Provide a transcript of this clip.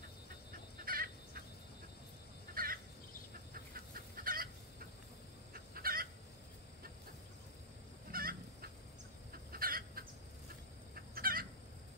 (no speech)